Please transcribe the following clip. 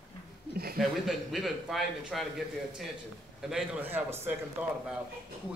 And we've been fighting and trying to get their attention, and they're gonna have a second thought about who